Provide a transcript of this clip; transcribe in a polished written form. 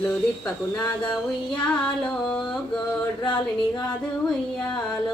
దిప్పకు నాగా ఉయ్యాలో, గోడ్రాలిని కాదు ఉయ్యాలో.